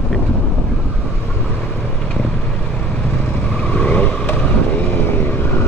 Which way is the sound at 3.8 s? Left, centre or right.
Left.